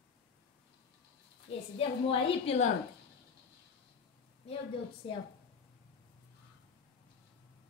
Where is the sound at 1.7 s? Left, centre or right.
Left.